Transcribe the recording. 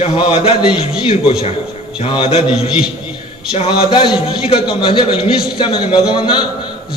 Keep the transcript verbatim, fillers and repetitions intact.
شهادت جبجیر گوشه شهادت جبجی شهادت جبجی که تو محله بنیست من مدانا.